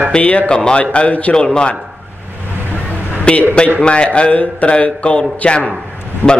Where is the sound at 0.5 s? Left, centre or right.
Left.